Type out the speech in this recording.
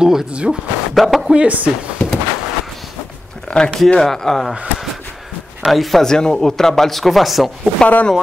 Lourdes, viu? Dá para conhecer. Aqui aí fazendo o trabalho de escovação. O Paranoá.